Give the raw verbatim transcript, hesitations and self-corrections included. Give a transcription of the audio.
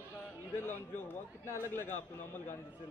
इधर लॉन्च जो हुआ, कितना अलग लगा आपको नॉर्मल गाने से?